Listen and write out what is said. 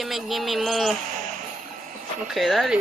Gimme, gimme more. Okay, that is.